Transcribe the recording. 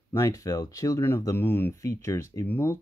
Nightfell, Children of the Moon features a